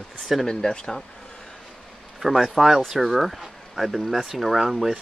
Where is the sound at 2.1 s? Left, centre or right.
Centre.